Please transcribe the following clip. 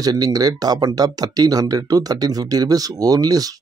Sending rate top and top 1300 to 1350 rupees only.